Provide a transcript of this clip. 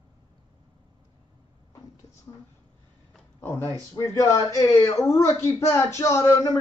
Oh, nice. We've got a rookie patch auto, number